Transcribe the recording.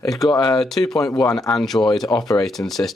It's got a 2.1 Android operating system.